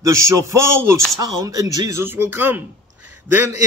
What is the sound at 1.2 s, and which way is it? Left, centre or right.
Speech, right.